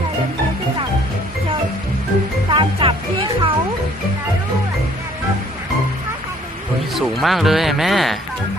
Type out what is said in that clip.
Siren Head จะจับจะ ตามจับพี่เขา โอ้ยสูงมากเลยอะแม่